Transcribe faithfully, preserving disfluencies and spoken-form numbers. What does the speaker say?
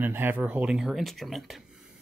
And have her holding her instrument.